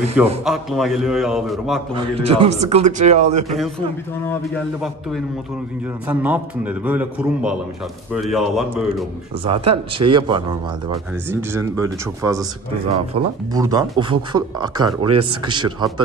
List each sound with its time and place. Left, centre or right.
0.2 s a man's voice: centre
2.2 s speech: right
6.0 s a man's voice: centre
9.4 s speech: right